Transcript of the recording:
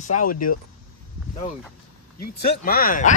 Sour dip. No, you took mine.